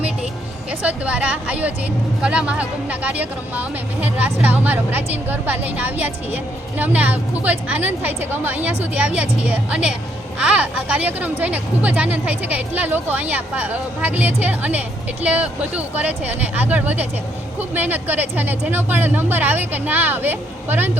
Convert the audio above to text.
Committee Keshod દ્વારા આયોજિત કલા મહાકુંભના કાર્યક્રમમાં અમે મહેર રાસડા અમારો પ્રાચીન ગરબા લઈને આવ્યા છીએ અને અમને આ ખૂબ જ આનંદ થાય છે કે અમે અહીંયા સુધી આવ્યા છીએ અને આ કાર્યક્રમ જોઈને ખૂબ જ આનંદ થાય છે કે એટલા લોકો અહીંયા ભાગ લે છે અને એટલે બધું કરે છે અને આગળ વધે છે, ખૂબ મહેનત કરે છે અને જેનો પણ નંબર આવે કે ના આવે, પરંતુ.